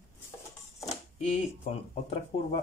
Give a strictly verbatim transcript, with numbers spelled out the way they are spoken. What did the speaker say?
Y con otra curva.